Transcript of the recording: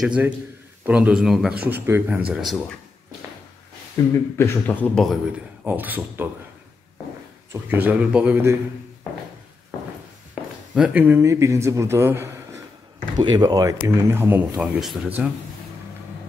Çəkəcək. Buranın da özünün məxsus böyük pəncərəsi var. Ümumi 5 otaqlı bağ evidir. 6 sotdadır. Çox gözəl bir bağ evidir. Və ümumi birinci burada bu evə aid ümumi hamam otağını göstərəcəm.